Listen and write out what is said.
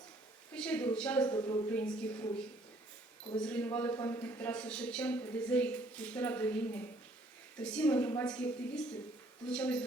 Хоча й долучались до проукраїнських рухів. Коли зруйнували пам'ятник Тарасу Шевченку десь за рік-півтора до війни, то всі ми, громадські активісти, долучались до